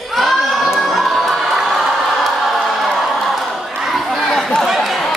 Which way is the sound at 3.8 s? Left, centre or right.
Centre.